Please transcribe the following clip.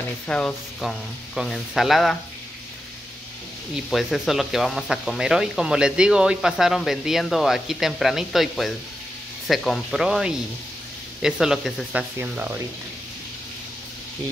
Organizados con ensalada. Y pues eso es lo que vamos a comer hoy. Como les digo, hoy pasaron vendiendo aquí tempranito y pues se compró y eso es lo que se está haciendo ahorita.